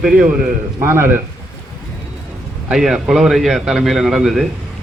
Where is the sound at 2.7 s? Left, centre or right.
Centre.